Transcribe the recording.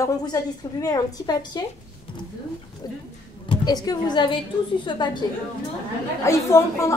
Alors on vous a distribué un petit papier. Est-ce que vous avez tous eu ce papier? Ah, il faut en prendre.